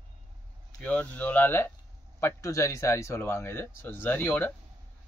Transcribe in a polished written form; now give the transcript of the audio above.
Pure ஜோலால பட்டு zari sorry சொல்லுவாங்க இது. ஸோ ஜரியோட.